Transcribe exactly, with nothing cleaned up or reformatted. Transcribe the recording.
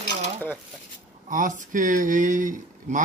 আজকে এই।